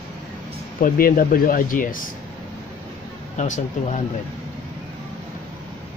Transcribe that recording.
For BMW IGS 1200.